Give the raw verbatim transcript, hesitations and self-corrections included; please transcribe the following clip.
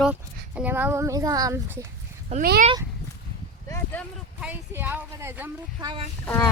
અને મારા મમ્મી તો આમ છે. મમ્મી. જમરૂખ ખાઈ છે, આવો બધા જમરૂખ ખાવા. હા.